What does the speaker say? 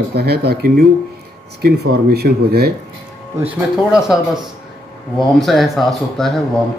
करता है ताकि new skin formation हो जाए। तो इसमें थोड़ा सा बस वार्म सा एहसास होता है, वार्म।